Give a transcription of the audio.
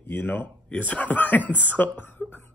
You know? You see mi point? So,